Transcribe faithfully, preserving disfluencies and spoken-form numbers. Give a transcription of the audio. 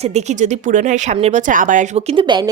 দেখি যদি পূরণ হয় সামনের বছর আবার আসবো। কিন্তু ব্যান্ডেল।